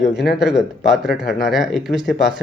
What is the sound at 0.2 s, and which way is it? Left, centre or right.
Speech, centre.